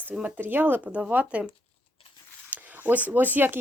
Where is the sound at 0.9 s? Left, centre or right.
Right.